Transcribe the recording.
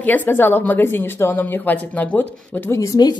Я сказала в магазине, что оно мне хватит на год. Вот вы не смеетесь.